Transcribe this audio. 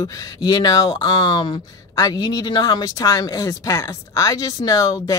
You know, you need to know how much time has passed. I just know that.